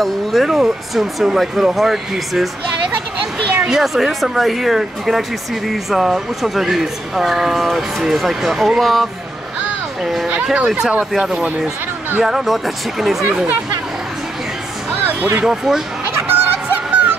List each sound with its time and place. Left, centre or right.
0.0 s speech: centre
3.6 s speech: centre
15.0 s music: right
15.4 s speech: centre
16.1 s music: right